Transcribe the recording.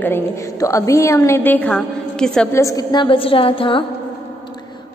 करेंगे। तो अभी हमने देखा कि सरप्लस कितना बच रहा था।